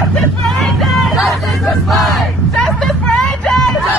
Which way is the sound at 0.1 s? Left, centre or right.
Centre.